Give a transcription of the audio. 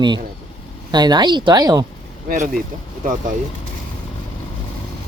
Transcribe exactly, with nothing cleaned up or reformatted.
Ni. Ay, nay, ito ayo. Meron dito. Ito tayo.